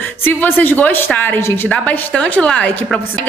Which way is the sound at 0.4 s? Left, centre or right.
Left.